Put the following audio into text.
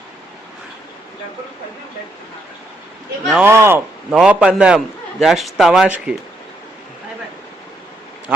No no పందెం, just తమాష్కి.